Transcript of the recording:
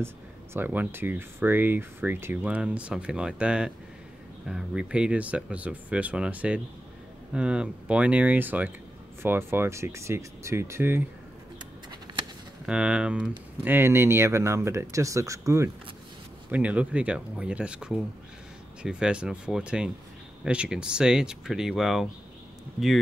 It's like 1 2 3 3 2 1, something like that. Repeaters, that was the first one I said. Binaries like 5 5 6 6 2 2. And any other number that just looks good. When you look at it, you go, oh yeah, that's cool. 2014. As you can see, it's pretty well used.